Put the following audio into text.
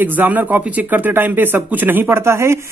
Examiner copy check करते time पे सब कुछ नहीं पढ़ता है।